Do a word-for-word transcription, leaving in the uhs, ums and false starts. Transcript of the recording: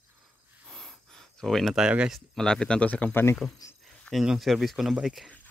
So uwi na tayo guys. Malapit na to sa company ko. Yan yung service ko na bike.